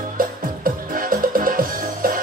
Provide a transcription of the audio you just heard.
(no speech)